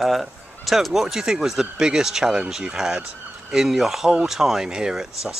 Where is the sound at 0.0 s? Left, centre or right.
Centre.